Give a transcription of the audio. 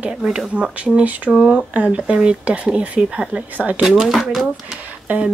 Get rid of much in this drawer, but there is definitely a few palettes that I do want to get rid of.